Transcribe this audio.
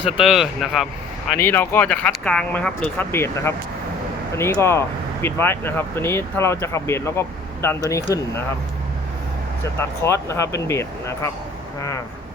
สเตอร์นะครับ อันนี้เราก็จะคัดกลางนะครับ หรือคัดเบสนะครับ ตัวนี้ก็ปิดไว้นะครับ ตัวนี้ถ้าเราจะขับเบสเราก็ดันตัวนี้ขึ้นนะครับ จะตัด cross นะครับเป็นเบสนะครับ